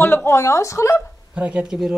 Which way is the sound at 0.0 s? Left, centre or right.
Left.